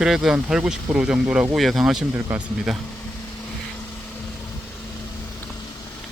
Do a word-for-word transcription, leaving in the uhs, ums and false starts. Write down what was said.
그래도 한 팔, 구십 퍼센트 정도라고 예상하시면 될 것 같습니다.